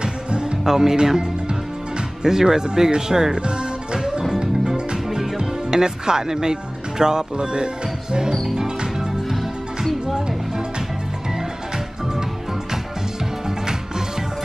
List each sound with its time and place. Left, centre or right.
0.0 s music: right
0.7 s speech: centre
4.3 s music: centre
5.4 s speech: centre
8.5 s music: centre
9.4 s music: centre